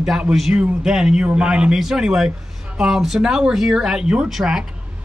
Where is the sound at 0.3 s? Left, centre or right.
Centre.